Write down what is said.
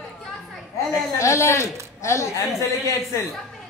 L L L M से लेके XL।